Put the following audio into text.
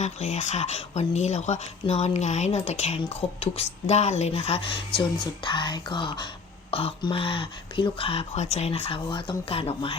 ๆเลยอะค่ะ วันนี้เราก็นอนหงายนอนตะแคงครบทุกด้านเลยนะคะ จนสุดท้ายก็ ออกมาพี่ลูกค้าพอใจนะคะ เพราะว่าต้องการออกมา